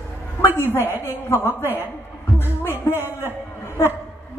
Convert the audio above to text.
ไม่กี่แสนเอง2-3 แสนไม่เห็นแพงเลย